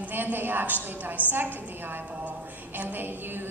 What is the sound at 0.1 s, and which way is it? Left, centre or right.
A woman's voice, right.